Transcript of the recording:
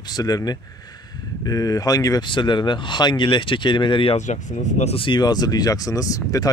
Sitelerini, hangi web sitelerine hangi lehçe kelimeleri yazacaksınız, nasıl CV hazırlayacaksınız. Detay.